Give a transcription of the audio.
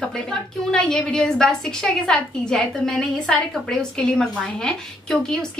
कपड़े। क्यों ना ये वीडियो इस बार शिक्षा के साथ की जाए, तो मैंने ये सारे कपड़े उसके लिए मंगवाए हैं क्योंकि उसकी।